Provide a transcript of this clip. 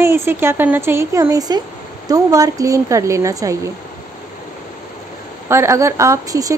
इसे क्या करना चाहिए कि हमें इसे 2 बार क्लीन कर लेना चाहिए। और अगर आप शीशे